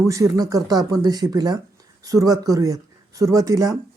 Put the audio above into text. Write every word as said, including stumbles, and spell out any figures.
उशीर न करता आपण रेसिपीला सुरुवात करूयात. सुरुवातीला.